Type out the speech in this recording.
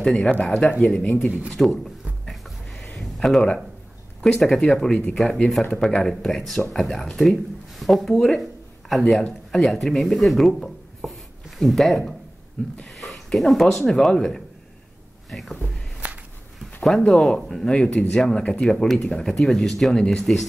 Tenere a bada gli elementi di disturbo. Ecco. Allora, questa cattiva politica viene fatta pagare il prezzo ad altri oppure agli altri membri del gruppo interno, che non possono evolvere. Ecco. Quando noi utilizziamo una cattiva politica, una cattiva gestione di noi stessi,